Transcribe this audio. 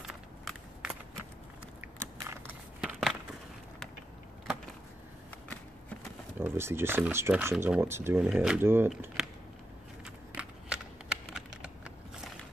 Obviously just some instructions on what to do and how to do it.